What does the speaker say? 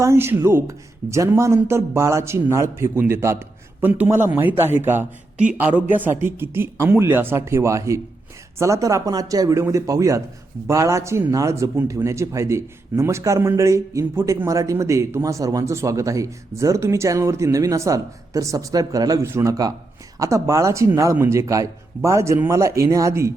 बहुतांश लोक जन्मानंतर बाळाची नाळ फेकून देतात, पण तुम्हाला माहीत आहे का ती आरोग्यासाठी किती अमूल्य असा ठेवा आहे? चला तर आपण आजच्या या व्हिडिओमध्ये पाहूयात बाळाची नाळ जपून ठेवण्याचे फायदे. नमस्कार मंडळी, इन्फोटेक मराठीमध्ये तुम्हा सर्वांचं स्वागत आहे. जर तुम्ही चॅनलवरती नवीन असाल तर सबस्क्राईब करायला विसरू नका. आता बाळाची नाळ म्हणजे काय? बाळ जन्माला येण्याआधी.